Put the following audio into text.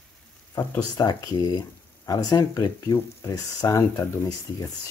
Fatto sta che alla sempre più pressante addomesticazione.